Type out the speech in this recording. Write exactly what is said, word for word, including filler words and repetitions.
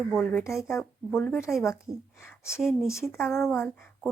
বলবেটাই বলবেটাই বা কী? সে নিশীথ আগরওয়াল।